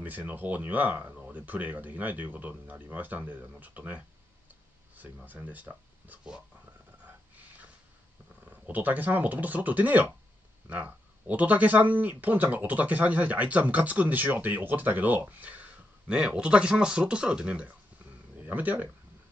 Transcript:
店の方には、でプレイができないということになりましたんで、ちょっとね、すいませんでした。そこは。乙武さんはもともとスロット打てねえよ。なあ。乙武さんに、ポンちゃんが乙武さんに対してあいつはムカつくんでしょって怒ってたけど、ねえ、乙武さんはスロットすら打てねえんだよ。うん、やめてやれよ。